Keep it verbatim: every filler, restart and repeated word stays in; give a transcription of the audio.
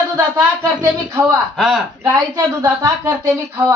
दुधाचा करते मी खवा. हा. गाईच्या दुधाचा करते मी खवा.